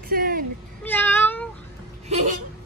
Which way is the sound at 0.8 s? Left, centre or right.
Centre.